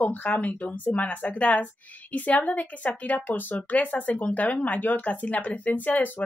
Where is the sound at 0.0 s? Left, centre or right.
Left.